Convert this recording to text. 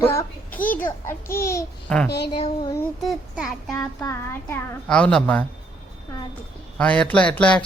దొక్కి దొక్కి ఏదో ఉంటుంది తాత పాట. అవునమ్మా. అది. ఎట్లా ఎట్లా?